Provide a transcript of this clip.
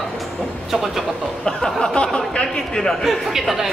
ちょこちょこと。かけてない。かけてない。